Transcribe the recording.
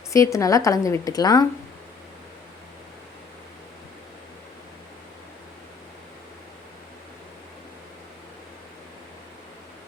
சேர்த்து நல்லா கலந்து விட்டுக்கலாம்.